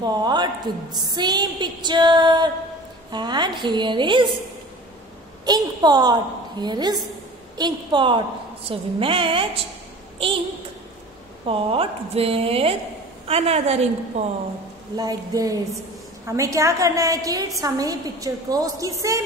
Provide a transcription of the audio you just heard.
Pot with same picture, and here is ink pot. Here is ink pot. So we match ink pot with another ink pot like this. हमें क्या करना है kids, हमें picture को उसकी same